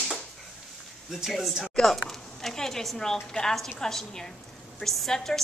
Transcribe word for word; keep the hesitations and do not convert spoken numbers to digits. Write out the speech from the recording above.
The tip of the tongue. Go. Okay, Jason Rolfe, I'm gonna ask you a question here. Receptor.